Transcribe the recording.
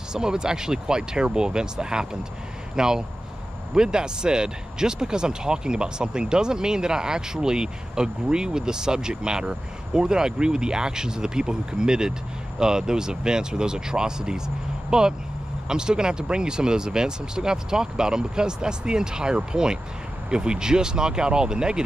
Some of it's actually quite terrible events that happened. Now, with that said, just because I'm talking about something doesn't mean that I actually agree with the subject matter or that I agree with the actions of the people who committed those events or those atrocities. But I'm still gonna have to bring you some of those events. I'm still gonna have to talk about them because that's the entire point. If we just knock out all the negatives,